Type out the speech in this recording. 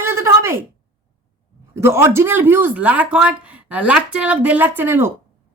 তো হবেই। তো অরিজিনাল ভিউজ লাখ হোক, লাখ চ্যানেল হোক, 1.5 লাখ চ্যানেল হোক।